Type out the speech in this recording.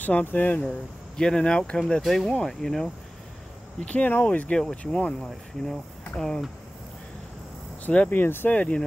Something or get an outcome that they want, you know. You can't always get what you want in life, you know. So that being said, you